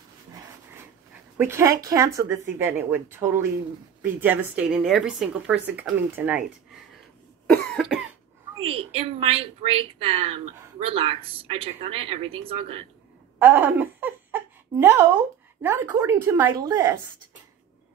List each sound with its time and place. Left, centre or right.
1.4 s a woman's voice: centre
7.4 s cough: centre
8.5 s a woman's voice: right
13.4 s a sound: centre
15.6 s a woman's voice: centre